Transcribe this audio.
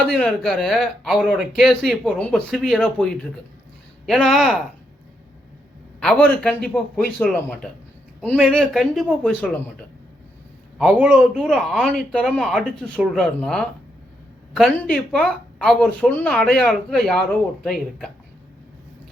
ஆதீனம் இருக்கார், அவரோட கேஸு இப்போ ரொம்ப சிவியராக போயிட்டுருக்கு. ஏன்னா அவர் கண்டிப்பாக பொய் சொல்ல மாட்டார். உண்மையிலேயே கண்டிப்பாக பொய் சொல்ல மாட்டார். அவ்வளோ தூரம் ஆணித்தரமாக அடித்து சொல்கிறாருன்னா கண்டிப்பாக அவர் சொன்ன அடையாளத்தில் யாரோ ஒருத்தன் இருக்கா.